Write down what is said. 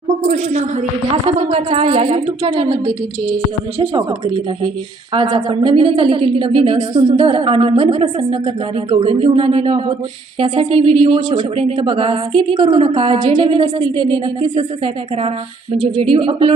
कृष्ण हरी. ध्यास अभंगाचा या यूट्यूब चॅनलमध्ये तुमचे सहर्ष स्वागत करीत आहे. आज आपण नवीन चालीतील नवीन सुंदर आणि मन प्रसन्न करणारी गवळण घेऊन आलेलो आहोत. त्यासाठी व्हिडिओ शेवटपर्यंत बघा, स्किप करू नका. जे नवीन असतील त्यांनी नक्की सबस्क्राईब करा, म्हणजे व्हिडिओ अपलोड.